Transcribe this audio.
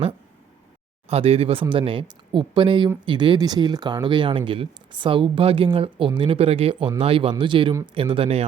അതേ ദിവസം തന്നെ ഉപ്പനെയും ഇതേ ദിശയിൽ കാണുകയാണെങ്കിൽ സൗഭാഗ്യങ്ങൾ ഒന്നിനു പിറകെ ഒന്നായി വന്നുചേരും എന്ന് തന്നെയാണ്.